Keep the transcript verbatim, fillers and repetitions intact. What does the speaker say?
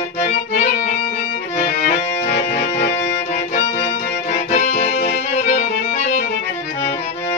(no speech)